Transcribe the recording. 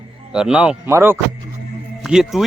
আর নাও মারক গিয়ে তুই।